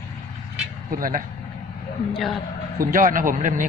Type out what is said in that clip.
คุณอะไรนะ ยอด คุณยอดนะผมเล่มนี้